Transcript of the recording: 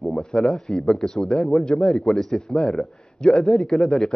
ممثلة في بنك السودان والجمارك والاستثمار. جاء ذلك لدى.